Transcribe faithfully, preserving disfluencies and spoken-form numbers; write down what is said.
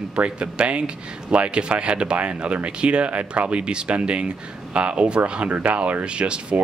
Break the bank. Like if I had to buy another Makita, I'd probably be spending uh, over a hundred dollars just for